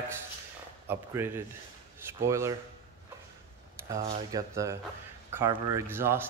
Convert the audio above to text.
Upgraded spoiler. I got the Carver exhaust.